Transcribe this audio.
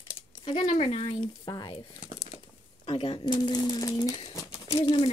I got number 9, 5. I got number 9. Here's number 9.